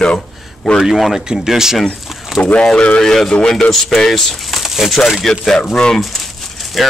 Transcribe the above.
Where you want to condition the wall area, the window space, and try to get that room air.